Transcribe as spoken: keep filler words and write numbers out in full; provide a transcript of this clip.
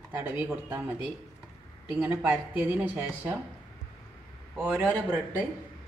തടവി കൊടുത്താൽ മതി. ഇങ്ങനെ പരത്തിയതിന് ശേഷം ഓരോരോ ബ്രെഡ്.